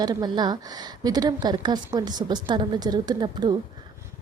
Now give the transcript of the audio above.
వల్ల మిథునం కర్కాటకం వంటి శుభస్థానంలో జరుగుతున్నప్పుడు.